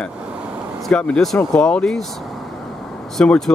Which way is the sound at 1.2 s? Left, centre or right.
Centre.